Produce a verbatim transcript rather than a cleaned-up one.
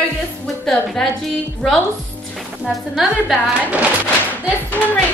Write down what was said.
With the veggie roast. That's another bag. This one right